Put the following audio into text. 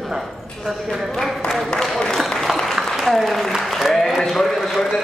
Σας χαιρετώ και ευχαριστώ πολύ. Με συγχωρείτε, με συγχωρείτε.